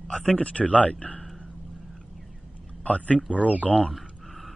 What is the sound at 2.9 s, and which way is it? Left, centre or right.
Speech, left.